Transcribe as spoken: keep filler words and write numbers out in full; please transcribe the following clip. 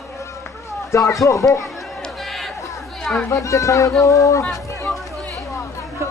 Cha chhuak bawk. An van che thai ngo.